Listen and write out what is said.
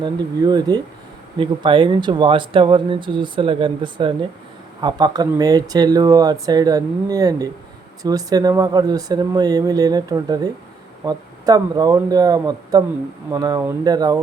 అండి వ్యూ ఇది. మీకు పైనుంచి వాచ్ టవర్ నుంచి చూస్తే ఇలా కనిపిస్తుందండి. ఆ పక్కన మేడ్చల్లు అటు సైడ్ అన్నీ అండి. చూస్తేనేమో అక్కడ చూస్తేనేమో ఏమీ లేనట్టు ఉంటుంది. మొత్తం రౌండ్గా మొత్తం మన ఉండే రౌండ్.